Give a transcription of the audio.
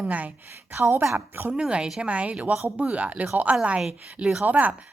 ไง เขาแบบเขาเหนื่อยใช่ไหม หรือว่าเขาเบื่อ หรือเขาอะไร หรือเขาแบบ